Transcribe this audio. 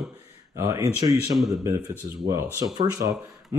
And show you some of the benefits as well. So first off, I'm